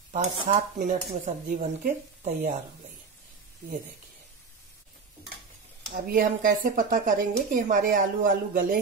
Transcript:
5-7 minute में सब्जी बनके तैयार हो गई है। ये देखिए, अब ये हम कैसे पता करेंगे कि हमारे आलू गले।